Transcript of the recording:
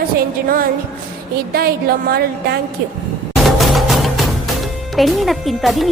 செஞ்சணும். இதுதான் இதில் moral. Thank you. பெண்ணினத்தின்.